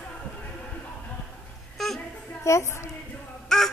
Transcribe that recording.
Yes?